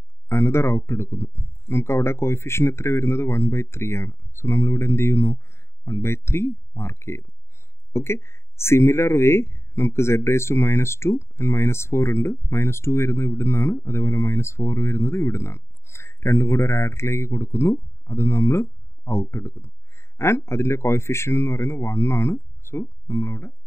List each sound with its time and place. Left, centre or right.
0.3 s speech: left